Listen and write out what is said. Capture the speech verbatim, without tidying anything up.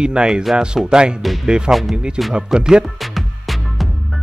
Này ra sổ tay để đề phòng những cái trường hợp cần thiết.